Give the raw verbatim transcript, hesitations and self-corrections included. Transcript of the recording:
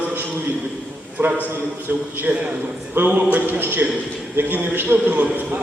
Чоловік від фракції В О «Батьківщини», які не війшли в Тернопільську.